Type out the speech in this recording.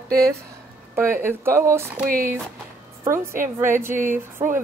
This, but it's Go-Go Squeeze fruits and veggies, fruit and